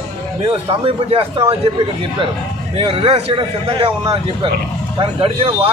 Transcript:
మేము స్తంభింపు చేస్తామని చెప్పి ఇక్కడ చెప్పారు. మేము రిజైన్ చేయడం సిద్ధంగా ఉన్నామని చెప్పారు. కానీ గడిచిన